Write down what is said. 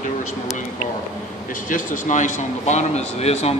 Durrus Maroon car. It's just as nice on the bottom as it is on